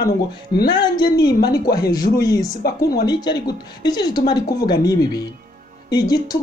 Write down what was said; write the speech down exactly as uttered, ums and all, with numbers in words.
Ngo nanjye nimanikwa hejuru y'isi. Bakundwa, n'iki ari iki gituma ari kuvuga n'ibi bintu? Igituma.